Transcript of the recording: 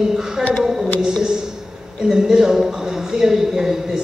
Incredible oasis in the middle of a very, very busy.